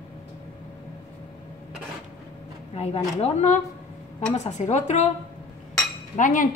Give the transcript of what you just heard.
Ahí van al horno. Vamos a hacer otro. Bañan.